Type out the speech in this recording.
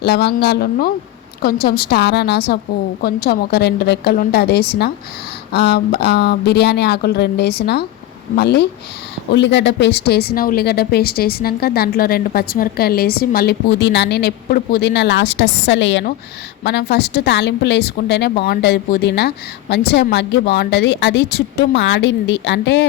లవంగాలను కొంచెం స్టార్ అనాస పువ్వు కొంచెం ఒక 2 రెక్కలు ఉంటే అది వేసిన, బిర్యానీ ఆకులు 2 వేసిన, మళ్ళీ ఉల్లిగడ్డ పేస్ట్ వేసిన. ఉల్లిగడ్డ పేస్ట్ వేసినాక దాంట్లో 2 పచ్చిమిరపకాయలు వేసి మళ్ళీ పుదీనా. నేను ఎప్పుడు పుదీనా లాస్ట్ అస్సలు వేయను. మనం ఫస్ట్ తాలింపులు వేసుకుంటేనే బాగుంటుంది. పుదీనా మంచిగా మగ్గి బాగుంటుంది. అది చుట్టూ మాడింది అంటే.